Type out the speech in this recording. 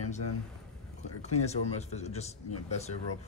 Games in, or cleanest or most physical, just best overall.